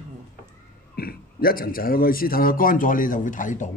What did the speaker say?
一層層去個屍體，佢乾咗你就會睇到。